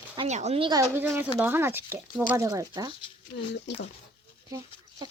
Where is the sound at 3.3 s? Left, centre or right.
Left.